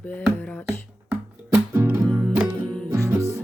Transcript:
Zbierać. Niż.